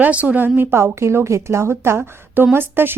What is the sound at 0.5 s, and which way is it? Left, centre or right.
A woman's voice, right.